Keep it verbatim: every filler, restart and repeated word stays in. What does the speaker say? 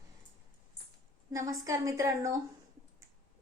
नमस्कार मित्रांनो.